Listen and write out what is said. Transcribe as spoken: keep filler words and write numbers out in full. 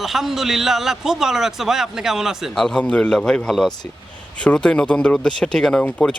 আলহামদুলিল্লাহ, আল্লাহ খুব ভালো রাখছে ভাই। আপনি কেমন আছেন? আলহামদুলিল্লাহ ভাই, ভালো আছি। শুরুতেই নতুনদের উদ্দেশ্যে ঠিকানা এবং পরিচয়।